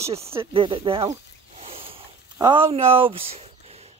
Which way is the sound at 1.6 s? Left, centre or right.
Centre.